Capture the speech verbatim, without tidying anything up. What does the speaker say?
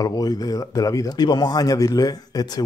Boy de, de la vida. Y vamos a añadirle este.